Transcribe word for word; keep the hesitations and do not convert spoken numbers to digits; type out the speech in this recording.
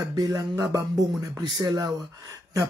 Belanga bambongo na Bruxelles awa na.